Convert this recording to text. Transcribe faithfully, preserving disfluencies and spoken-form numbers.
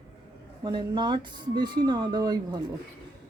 মানে নাটস বেশি না দেওয়াই ভালো।